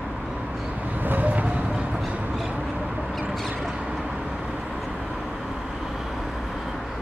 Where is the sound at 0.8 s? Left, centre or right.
Right.